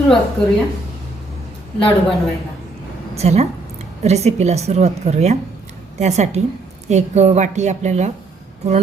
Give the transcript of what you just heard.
सुरुवात करूया लाडू बनवायला. चला रेसिपीला सुरुवात करूया. त्यासाठी एक वाटी आपल्याला पूर्ण.